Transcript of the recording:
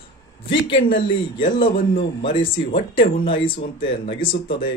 ವೀಕೆಂಡ್ನಲ್ಲಿ ಎಲ್ಲವನ್ನು ಮರೆಸಿ ಹೊಟ್ಟೆ ಹುಣ್ಣಾಗಿಸುವಂತೆ ನಗಿಸುತ್ತದೆ.